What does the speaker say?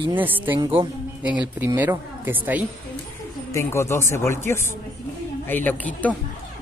Pines tengo en el primero que está ahí, tengo 12 voltios. Ahí lo quito.